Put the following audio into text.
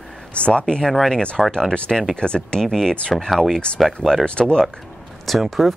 Sloppy handwriting is hard to understand because it deviates from how we expect letters to look. To improve